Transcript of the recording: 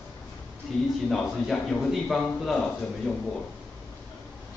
提醒老师一下，有个地方不知道老师有没有用过。